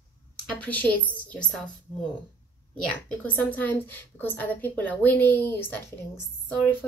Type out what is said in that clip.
Appreciate yourself more. Yeah, because sometimes because other people are winning, you start feeling sorry for